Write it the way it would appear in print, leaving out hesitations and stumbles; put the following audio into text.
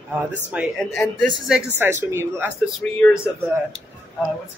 This is my and this is exercise for me. The last 3 years of what's